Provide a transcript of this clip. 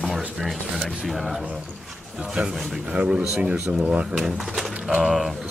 More experience for next season as well. It's definitely a big How were the seniors in the locker room?